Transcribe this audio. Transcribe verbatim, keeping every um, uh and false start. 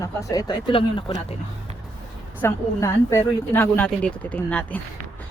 Kaso ito, ito lang yung nakuha natin. Isang unan, pero yung tinago natin dito, titingnan natin.